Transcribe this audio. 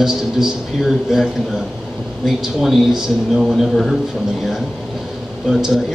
And disappeared back in the late 20s and no one ever heard from again. But